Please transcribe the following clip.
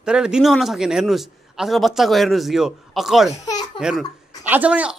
तर यसले दिनु आउन सकेन। हेर्नुहोस् आजकल बच्चाको, हेर्नुहोस् यो अकड हेर्नु। आज पनि।